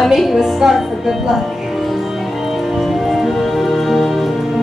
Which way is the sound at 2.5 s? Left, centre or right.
Centre.